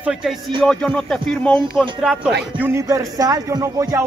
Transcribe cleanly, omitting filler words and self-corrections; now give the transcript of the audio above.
Soy KCO, yo no te firmo un contrato de Universal, yo no voy a